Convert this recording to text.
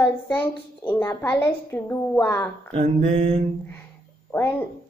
Was sent in a palace to do work. And then? When